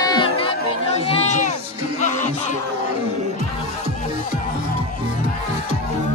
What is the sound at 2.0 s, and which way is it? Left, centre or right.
Music, left.